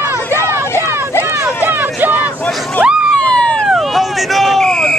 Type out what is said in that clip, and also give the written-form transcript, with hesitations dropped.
Down, down, down, down, John! Woo! Holding on!